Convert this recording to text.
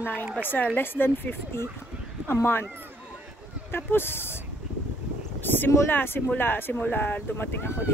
Basta less than 50 a month. Tapos, simula dumating ako dito.